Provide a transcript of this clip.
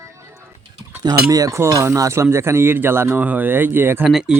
আমি এখন আসলাম যেখানে ইট জ্বালানো হয়। এই যে এখানে।